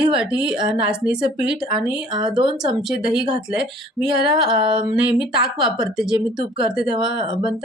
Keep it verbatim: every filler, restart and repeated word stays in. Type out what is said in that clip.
वाटी नाचणीचं पीठ आणि दोन चमचे दही घातलंय. मी याला नेहमी ताक वापरते, जे मी तूप करते तेव्हा बनतं.